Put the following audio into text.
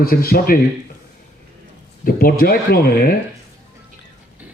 বলেছেন সঠিক, যে পর্যায়ক্রমে।